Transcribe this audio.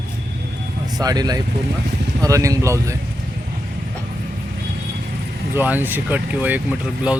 साडीलाही पूर्ण running blouse आहे. जो 80 कट किंवा 1 मीटर ब्लाऊज.